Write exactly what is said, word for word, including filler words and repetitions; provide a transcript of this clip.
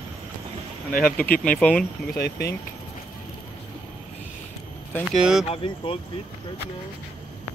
And I have to keep my phone because I think. Thank you. I'm having cold feet right now.